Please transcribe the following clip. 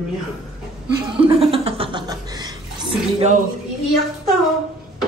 Sige, go. Iiyak to.